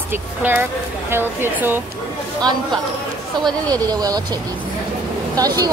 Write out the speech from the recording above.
The clerk help you to unpack. So what the lady there will check this? So she